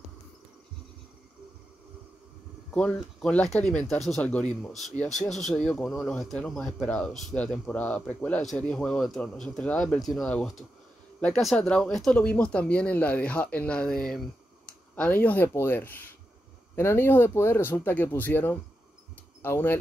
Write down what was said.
Con las que alimentar sus algoritmos. Y así ha sucedido con uno de los estrenos más esperados de la temporada, precuela de serie Juego de Tronos, estrenada el 21 de agosto. La Casa del Dragón, esto lo vimos también en la de Anillos de Poder. En Anillos de Poder resulta que pusieron a una